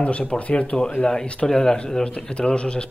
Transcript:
Por cierto, la historia de los heterodoxos.